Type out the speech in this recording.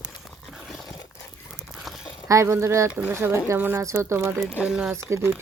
High বন্ধুরা, তোমরা সবাই কেমন আছো? তোমাদের জন্য আজকে দুটি